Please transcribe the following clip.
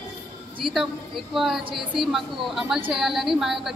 జీతం ఎక్కువ చేసి మాకు అమలు చేయాలని మా యొక్క.